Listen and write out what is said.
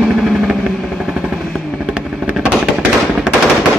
(no speech)